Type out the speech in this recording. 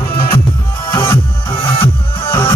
(no speech)